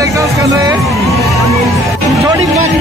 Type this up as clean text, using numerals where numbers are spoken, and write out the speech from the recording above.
Dance कर रहे हैं।